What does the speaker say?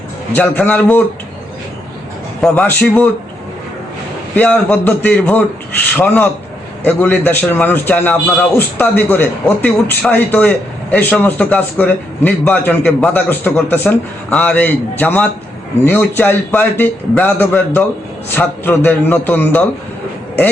জেলখানার ভোট, প্রবাসী vote, pair পদ্ধতির ভোট, সনদ, এগুলি দেশের মানুষ চায় না। আপনারা উস্তাদি করে অতি উৎসাহিত হয়ে এই সমস্ত কাজ করে নির্বাচনকে বাধাগ্রস্ত করতেছেন। আর এই জামাত new child party, বেয়াদবের দল, ছাত্রদের নতুন দল।